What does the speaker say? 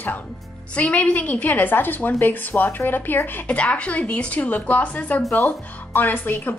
Tone. So you may be thinking, Fiona, is that just one big swatch right up here? It's actually these two lip glosses. They're both honestly